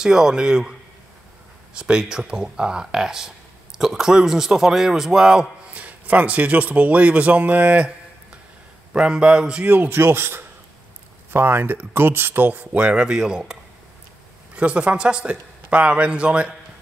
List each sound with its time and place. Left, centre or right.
0.0 s speech: centre
5.7 s speech: right
8.9 s speech: centre
9.8 s speech: right
12.7 s speech: centre